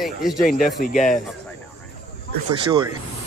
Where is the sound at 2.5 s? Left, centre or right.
Centre.